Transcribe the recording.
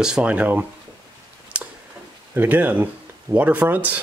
This fine home. And again, waterfront.